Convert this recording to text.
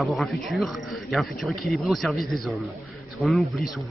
Avoir un futur et un futur équilibré au service des hommes. Ce qu'on oublie souvent.